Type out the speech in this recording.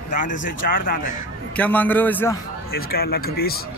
दांत से 4 दांत है। क्या मांग रहे हो इसका? इसका 1,20,000।